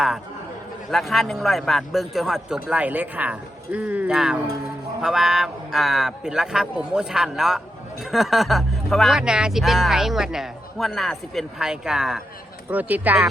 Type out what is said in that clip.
าท ราคา100 บาท เบิ่งจนฮอดจบไลฟ์เลยค่ะ จ้า เพราะว่าเป็นราคาโปรโมชั่นเนาะ เพราะว่า งวดหน้าสิเป็นไผ งวดหน้า งวดหน้าสิเป็นไผกะ โปรดติดตาม